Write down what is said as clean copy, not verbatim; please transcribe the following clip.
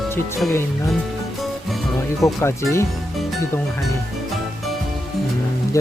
지척에 있는 이곳까지 이동하니.